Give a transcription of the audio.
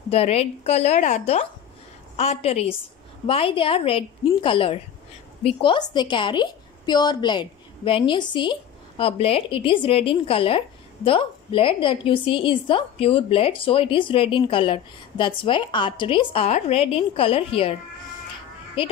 The red colored are the arteries. Why they are red in color? Because they carry pure blood. When you see a blood, it is red in color. The blood that you see is the pure blood, so it is red in color. That's why arteries are red in color here. It